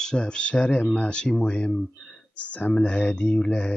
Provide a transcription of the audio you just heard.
في الشارع ماشي مهم تستعمل هادي ولا.